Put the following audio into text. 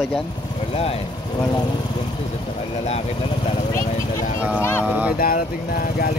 Ba dyan? Wala eh. Wala na. Buntis at saka lalaki na lang. Dalawa lang kayong lalaki. Pero may darating na galing.